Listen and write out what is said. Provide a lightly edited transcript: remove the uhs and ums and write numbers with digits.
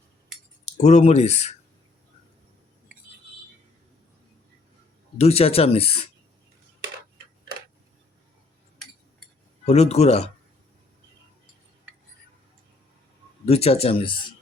গুঁড়ো মরিচ 2 চা চামচ, হলুদ গুঁড়া 2 চা চামচ।